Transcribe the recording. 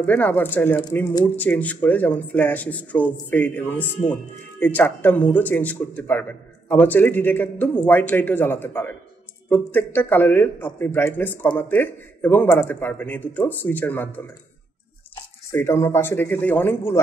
আবার চাইলে আপনি মুড চেঞ্জ করে, যেমন flash, strobe, fade এবং স্মুথ, এই চারটা মুডও চেঞ্জ করতে পারবেন। আবার চাইলে ডিরেক্ট একদম হোয়াইট লাইটও জ্বালাতে পারেন। প্রত্যেকটা কালারের আপনি ব্রাইটনেস কমাতে এবং বাড়াতে পারবেন এই দুটো সুইচের মাধ্যমে। তো এটা আমরা পাশে রেখে দিই। অনেকগুলো।